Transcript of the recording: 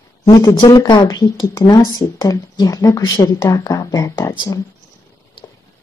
नित जल का भी कितना शीतल, यह लघु सरिता का बहता जल।